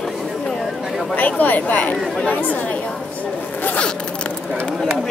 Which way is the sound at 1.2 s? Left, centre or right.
Left.